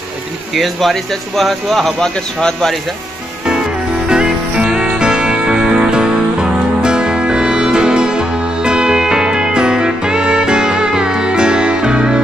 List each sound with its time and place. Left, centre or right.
0.6 s speech: centre
2.0 s speech: centre
4.1 s music: centre